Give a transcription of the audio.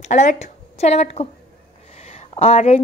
అలా పెట్టు, చలబట్టుకో. ఆరెంజ్.